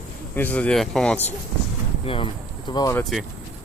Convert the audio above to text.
Niečo sa deje, pomoc. Neviem, je tu veľa vecí.